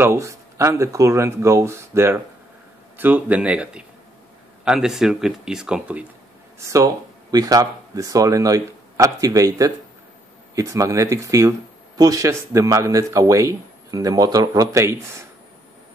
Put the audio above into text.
Closed, and the current goes there to the negative, and the circuit is complete. So we have the solenoid activated, its magnetic field pushes the magnet away and the motor rotates.